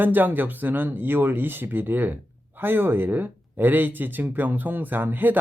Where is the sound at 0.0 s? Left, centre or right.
Right.